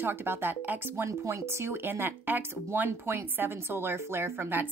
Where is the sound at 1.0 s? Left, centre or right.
Right.